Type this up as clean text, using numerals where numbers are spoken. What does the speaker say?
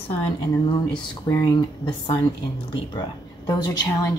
Sun, and the moon is squaring the sun in Libra. Those are challenging.